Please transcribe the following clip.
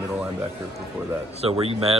Middle linebacker before that. So were you mad